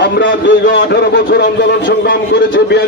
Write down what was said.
আমরা দীর্ঘ 18 বছর আন্দোলন সংগ্রাম করেছি।